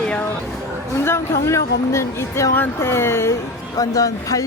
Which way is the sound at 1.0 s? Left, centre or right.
Left.